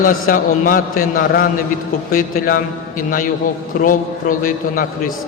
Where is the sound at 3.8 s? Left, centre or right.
Left.